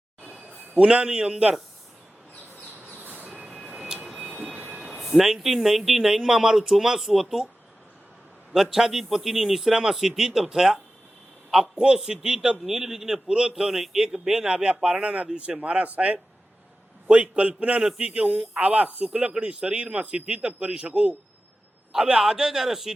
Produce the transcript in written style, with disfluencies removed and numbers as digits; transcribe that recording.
પૂનાની અંદર 1999માં અમારું ચોમાસું હતું. ગચ્છાધિપતિની નિશ્રામાં સિદ્ધિ તપ થયા. આખો સિદ્ધિ તપ નિર્વિઘ્ને પૂરો થયો ને એક બેન આવ્યા પારણાના દિવસે, મારા સાહેબ, કોઈ કલ્પના નથી કે હું આવા શુક્લકડી શરીરમાં સિદ્ધિ તપ કરી શકું. હવે આજે જ્યારે